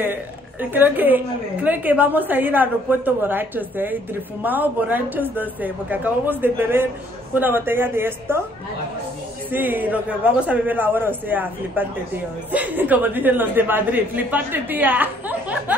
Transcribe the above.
Creo que vamos a ir al aeropuerto borrachos, ¿eh? Entre fumados, borrachos, no sé, porque acabamos de beber una botella de esto. Sí, lo que vamos a beber ahora, o sea, flipante, tío. Como dicen los de Madrid, flipante, tía.